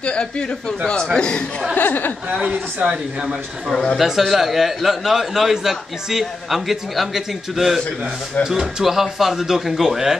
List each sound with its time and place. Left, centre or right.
0.0 s speech: left
1.8 s speech: left
2.2 s speech: right
2.9 s a man's voice: centre
3.7 s a man's voice: centre
4.0 s a man's voice: centre